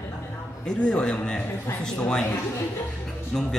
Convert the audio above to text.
LA はでもね、お寿司とワイン飲むけ。